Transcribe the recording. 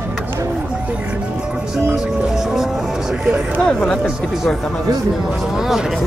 No, el volante el típico del tamaño. No, pero